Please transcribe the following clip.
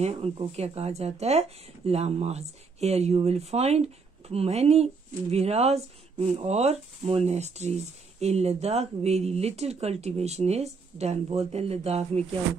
हैं, उनको क्या कहा जाता है? Lamas. Here you will find many viharas और monasteries. In Ladakh very little cultivation is done. बोलते हैं लद्दाख में क्या होता